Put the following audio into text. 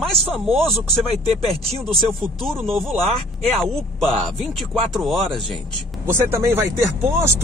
Mais famoso que você vai ter pertinho do seu futuro novo lar é a UPA, 24 horas, gente. Você também vai ter posto.